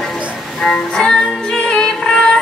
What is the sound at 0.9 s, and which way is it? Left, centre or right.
Music, centre.